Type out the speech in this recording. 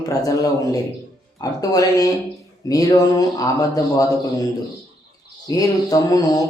ప్రజల్లో ఉండిరి. అటువలనే మీలోనూ అబద్ధ బోధకులుందురు. వీరు తమ్మును